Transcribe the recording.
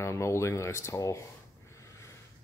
Molding, nice tall.